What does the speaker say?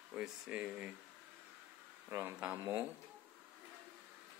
WC ruang tamu.